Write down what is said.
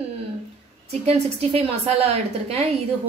Chicken 65 masala எடுத்திருக்கேன். இது.